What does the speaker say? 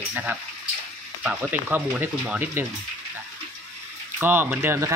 นะครับ ฝากไว้เป็นข้อมูลให้คุณหมอนิดนึงนะ ก็เหมือนเดิมนะครับ